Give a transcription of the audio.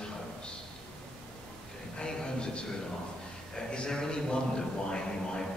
Homes. Okay, 8 homes at 2.5. Is there any wonder why in my